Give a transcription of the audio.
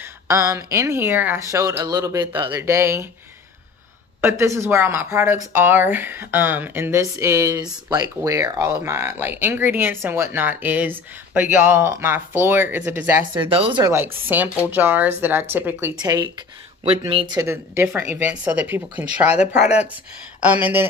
In here, I showed a little bit the other day, but this is where all my products are. And this is like where all of my like ingredients and whatnot is. But y'all, my floor is a disaster. Those are like sample jars that I typically take with me to the different events so that people can try the products. And then